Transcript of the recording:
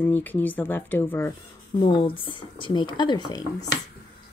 And you can use the leftover molds to make other things.